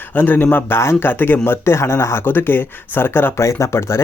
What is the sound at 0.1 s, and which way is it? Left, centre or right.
Speech, left.